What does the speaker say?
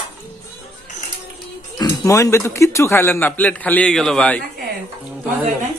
মহিন ভাই তো কিচ্ছু খাইলেন না, প্লেট খালি হয়ে গেল ভাই।